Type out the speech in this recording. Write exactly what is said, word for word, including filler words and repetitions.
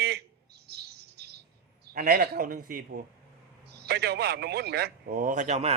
อันไหนล่ะเก้าหนึ่งสี่ปู ไปเจ้ามาอาบน้ำมนต์ไหม โอ้เขาเจ้ามา